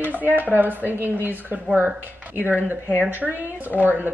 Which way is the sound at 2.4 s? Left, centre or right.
Left.